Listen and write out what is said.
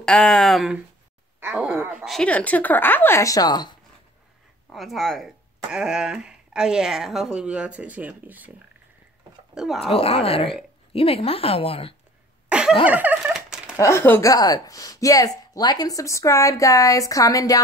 Oh, she done took her eyelash off. I'm tired. Oh yeah, hopefully we go to the championship. Look my Oh, eyeliner. You make my eye water. Oh. Oh, God. Yes, like and subscribe, guys. Comment down.